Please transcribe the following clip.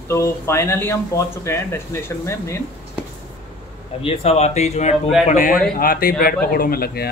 तो फाइनली हम पहुंच चुके हैं डेस्टिनेशन में मेन। अब ये सब आते ही जो है टूट पड़े हैं, आते ही ब्रेड पकौड़ों में लग गए हैं।